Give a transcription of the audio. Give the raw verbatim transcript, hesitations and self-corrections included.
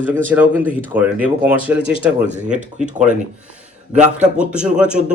কিন্তু সেটাও কিন্তু হিট করেনি। দেবও কমার্শিয়ালি চেষ্টা করেছে, হিট হিট করেনি। গ্রাফটা পড়তে শুরু করে চোদ্দ।